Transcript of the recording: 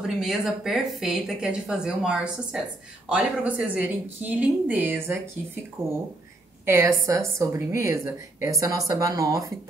Sobremesa perfeita que é de fazer o maior sucesso. Olha para vocês verem que lindeza que ficou essa sobremesa. Essa nossa banoffee.